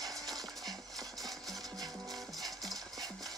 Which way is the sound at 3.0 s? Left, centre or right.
Centre.